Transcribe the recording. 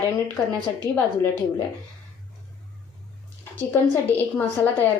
Marinate करण्यासाठी बाजूला ठेवलं आहे. चिकनसाठी एक मसाला तयार.